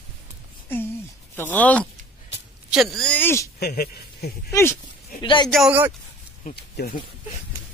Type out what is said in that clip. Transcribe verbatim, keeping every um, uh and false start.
Trời ơi. Đây cho coi.